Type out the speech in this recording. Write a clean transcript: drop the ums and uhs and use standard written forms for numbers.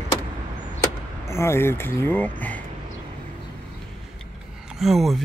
ها هي الكليو، ها هو.